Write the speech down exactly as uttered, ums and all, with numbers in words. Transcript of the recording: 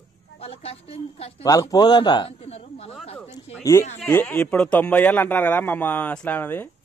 వాళ్ళ కష్టం కష్టం వాళ్ళకి పోదంట. తినరు, మనం కష్టం ఈ- ఈ- ఇప్పుడు తొంభై ఏళ్ళు అంటున్నారు కదా మా అసలు అది.